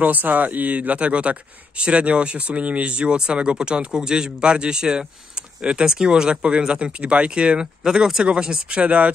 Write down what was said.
Crossa i dlatego tak średnio się w sumie nim jeździło od samego początku. Gdzieś bardziej się tęskniło, że tak powiem, za tym pitbike'iem. Dlatego chcę go właśnie sprzedać.